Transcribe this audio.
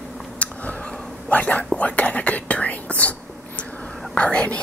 Why not? What kind of good drinks are any?